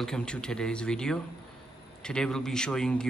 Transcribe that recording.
Welcome to today's video. Today we'll be showing you